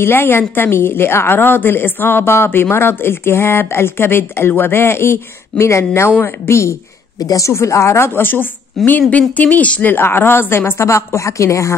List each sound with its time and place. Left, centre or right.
0.0 s a woman's voice: left
7.2 s a woman's voice: left
8.8 s speech: centre
9.4 s a woman's voice: left